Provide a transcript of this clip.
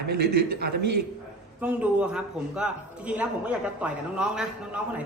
ไหมหรืออาจจะมีอีก ต้องดูครับผมก็จริงๆแล้วผมก็อยากจะต่อยกับน้องๆนะน้องๆคนไหน